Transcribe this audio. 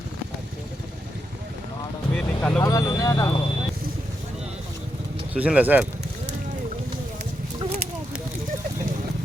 చూసిందా సార్?